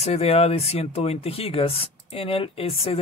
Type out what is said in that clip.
SDA de 120 GB. En el SDA